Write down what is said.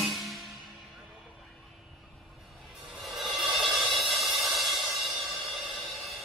(no speech)